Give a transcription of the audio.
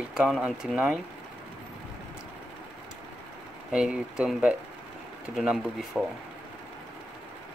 Count until 9 and it will turn back to the number before.